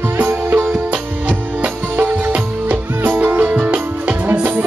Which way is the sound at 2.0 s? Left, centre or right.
Right.